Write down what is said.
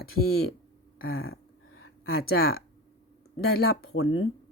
ที่ อาจจะ ได้รับผล